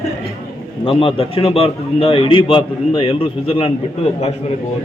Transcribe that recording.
ನಮ್ಮ ದಕ್ಷಿಣ ಭಾರತದಿಂದ, ಇಡೀ ಭಾರತದಿಂದ ಎಲ್ಲರೂ ಸ್ವಿಟ್ಜರ್ಲ್ಯಾಂಡ್ ಬಿಟ್ಟು ಕಾಶ್ಮೀರಕ್ಕೆ ಹೋಗೋಕೆ.